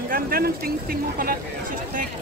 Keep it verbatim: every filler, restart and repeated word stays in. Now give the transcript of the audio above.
Ang ganda ng ting-ting mo pala, sister.